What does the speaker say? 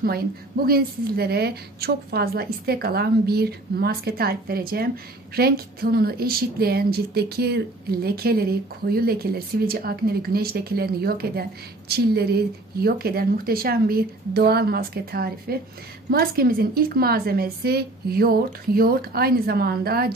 Unutmayın. Bugün sizlere çok fazla istek alan bir maske tarif vereceğim. Renk tonunu eşitleyen, ciltteki lekeleri, koyu lekeleri, sivilce, akne ve güneş lekelerini yok eden, çilleri yok eden muhteşem bir doğal maske tarifi. Maskemizin ilk malzemesi yoğurt. Yoğurt aynı zamanda